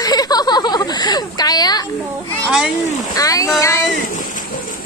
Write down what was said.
Cay á. Anh.